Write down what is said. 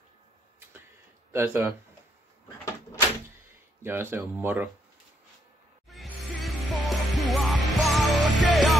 Tässä. Ja se on moro. Polkua valkea.